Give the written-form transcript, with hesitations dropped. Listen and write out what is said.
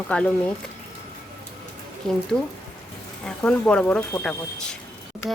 কালো মেঘ, কিন্তু এখন বড় বড় ফোঁটা পড়ছে।